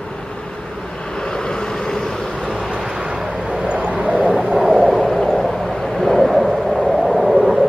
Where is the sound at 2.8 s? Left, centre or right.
Right.